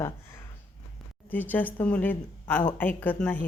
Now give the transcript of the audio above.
जास्तीत जास्त मुले ऐकत नाहीत.